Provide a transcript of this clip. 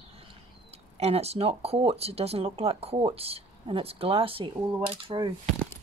And it's not quartz, it doesn't look like quartz, and it's glassy all the way through.